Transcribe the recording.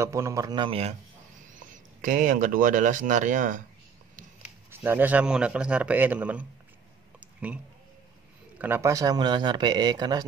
Ataupun nomor 6 ya. Oke, yang kedua adalah senarnya. Senarnya saya menggunakan senar PE teman-teman. Ini. Kenapa saya menggunakan senar PE? Karena